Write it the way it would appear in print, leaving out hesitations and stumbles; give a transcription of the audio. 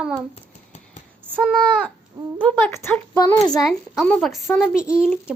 Tamam. Sana bu bak tak bana özel ama bak sana bir iyilik.